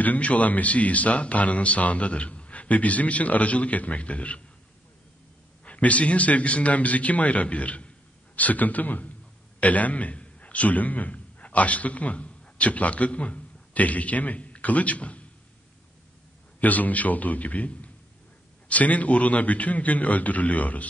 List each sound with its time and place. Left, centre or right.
0.0 s a man's voice: left
5.7 s a man's voice: left
16.5 s a man's voice: left